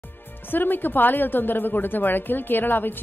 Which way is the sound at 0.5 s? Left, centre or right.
Left.